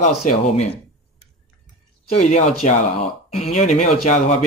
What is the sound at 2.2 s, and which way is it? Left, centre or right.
Speech, left.